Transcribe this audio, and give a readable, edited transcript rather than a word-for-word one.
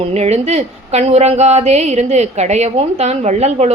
முன்னெழுந்து கண் உறங்காதே இருந்து கடையவும் தான் வள்ளல்களோ.